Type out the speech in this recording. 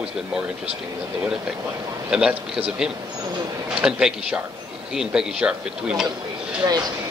Always been more interesting than the Winnipeg one, and that's because of him and Peggy Sharp. He and Peggy Sharp between them. Right.